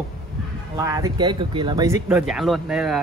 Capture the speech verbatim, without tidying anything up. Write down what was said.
Loa thiết kế cực kỳ là basic, đơn giản luôn. Đây là.